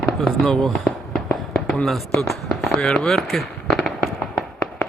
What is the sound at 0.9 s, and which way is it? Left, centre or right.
Fireworks, left.